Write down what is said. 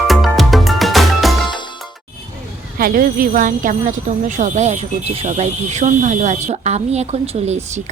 Hello everyone, কেমন আছো তোমরা সবাই? আশা করছি সবাই ভীষণ ভালো আছো। আমি এখন চলে এসেছি।